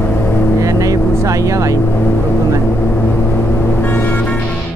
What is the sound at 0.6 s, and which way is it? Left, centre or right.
Vehicle, right.